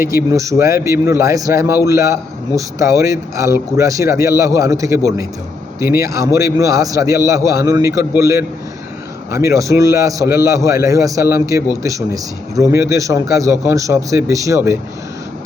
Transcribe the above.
ইবনু শুয়াইব ইবনু lines রাহমাউল্লাহ মুস্তাওরিদ আল কুরাশি রাদিয়াল্লাহু আনহু থেকে বর্ণিত। তিনি আমর ইবনু আস রাদিয়াল্লাহু আনহুর নিকট বললেন, আমি রসুলুল্লাহ সাল্লাল্লাহু আলাইহি ওয়াসাল্লামকে বলতে শুনেছি, রোমীয়দের সংখ্যা যখন সবচেয়ে বেশি হবে,